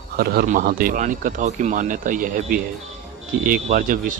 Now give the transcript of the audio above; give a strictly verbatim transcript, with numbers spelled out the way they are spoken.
हर हर महादेव। पौराणिक कथाओं की मान्यता यह भी है कि एक बार जब विष्णु।